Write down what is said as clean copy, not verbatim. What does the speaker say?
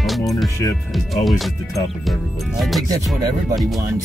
Home ownership is always at the top of everybody's list. I think that's what everybody wants.